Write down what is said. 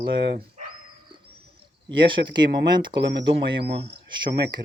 Але є ще такий момент, коли ми думаємо, що ми